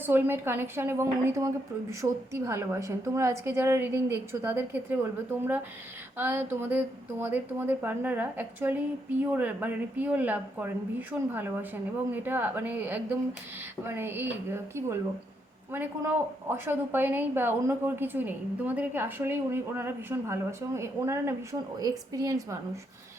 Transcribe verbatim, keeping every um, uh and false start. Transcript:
Soulmate connection এবং উনি তোমাকে সত্যি ভালোবাসেন। তোমরা আজকে যারা রিডিং দেখছো তাদের ক্ষেত্রে বলবো, তোমরা তোমাদের তোমাদের তোমাদের পার্টনাররা অ্যাকচুয়ালি পিওর, মানে পিওর লাভ করেন, ভীষণ ভালোবাসেন এবং এটা মানে একদম মানে এই কী বলবো, মানে কোনো অসৎ উপায় নেই বা অন্য কোনো কিছুই নেই। তোমাদেরকে আসলেই উনি ওনারা ভীষণ ভালোবাসে এবং ওনারা না ভীষণ এক্সপিরিয়েন্স মানুষ।